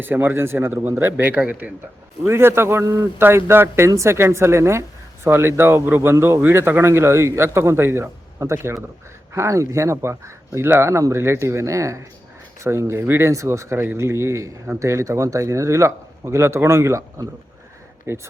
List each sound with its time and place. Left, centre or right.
0.0 s a man's voice: right
2.2 s a woman's voice: right
3.2 s a woman's voice: right